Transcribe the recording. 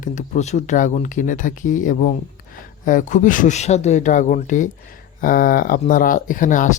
কিন্তু প্রচুর ড্রাগন কিনে থাকি এবং খুবই সুস্বাদু এই ড্রাগনটি। আপনারা এখানে।